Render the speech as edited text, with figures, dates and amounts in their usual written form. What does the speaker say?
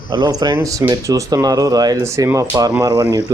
Hello friends, మీరు చూస్తున్నారు Rayalaseema farmer one YouTube.